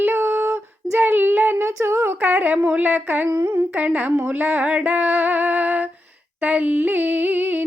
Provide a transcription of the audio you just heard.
జల్లను చూకరముల కంకణములాడా తల్లి.